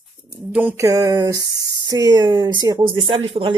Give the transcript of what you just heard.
Donc ces roses des sables, il faudra